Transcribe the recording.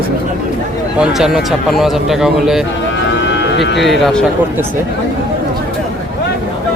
55-56 হাজার টাকা হলে বিক্রির আশা করতেছে।